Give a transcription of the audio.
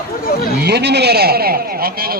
7 numara.